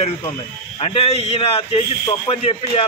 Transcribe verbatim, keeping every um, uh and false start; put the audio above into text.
జరుగుతుంది. అంటే ఈయన చేసి తప్పని చెప్పి.